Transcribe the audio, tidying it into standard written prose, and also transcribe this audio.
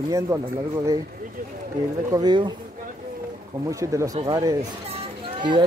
A lo largo de el recorrido con muchos de los hogares.